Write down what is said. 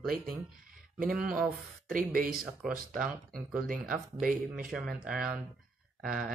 Plating. Minimum of 3 bays across tank, including aft bay measurement around.